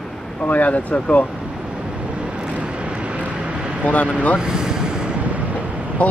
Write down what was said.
Oh my God, that's so cool. Hold on, let me look.